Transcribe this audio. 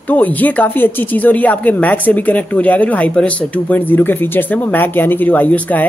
तो ये काफी अच्छी चीज है और ये आपके मैक से भी कनेक्ट हो जाएगा। जो HyperOS 2.0 के फीचर्स हैं वो मैक यानी कि जो iOS का है।